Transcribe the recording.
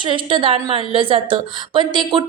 श्रेष्ठ दान मानलं जातं. पण ते कुठे?